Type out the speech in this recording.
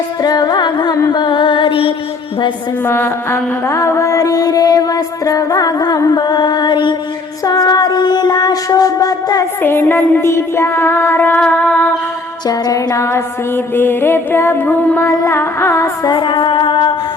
वस्त्र वाघांबरी, भस्म अंगावरी रे वस्त्र वाघांबरी, स्वारीला शोभतसे नंदी प्यारा, चरणासी दे रे प्रभू मला आसरा.